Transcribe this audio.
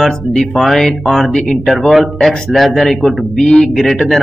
Defined on the interval x less than or equal to b greater than.